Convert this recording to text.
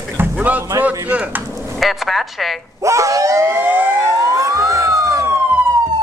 We're not drunk yet. It's Matt Shea.